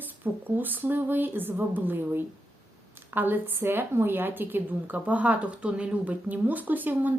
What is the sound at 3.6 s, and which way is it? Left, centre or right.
A woman's voice, right.